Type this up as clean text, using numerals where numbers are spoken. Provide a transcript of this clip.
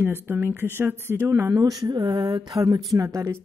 նստում, ինքը շատ սիրուն, անուշ թարմություն է տալիս։